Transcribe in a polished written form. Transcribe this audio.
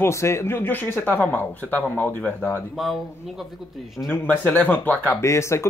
Você, um dia eu cheguei, você tava mal de verdade. Mal, nunca fico triste. Não, mas você levantou a cabeça e quando